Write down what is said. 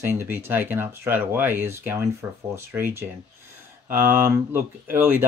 Seem to be taken up straight away is going for a forced regen. Look, early